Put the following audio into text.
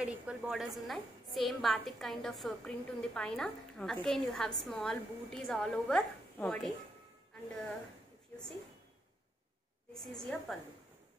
Equal borders ఉన్నాయి. Same batik kind of print ఉంది పైన. Again you have small booties all over body. And if you see, this is your pallu.